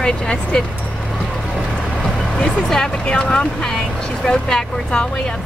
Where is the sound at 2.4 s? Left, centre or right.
Centre.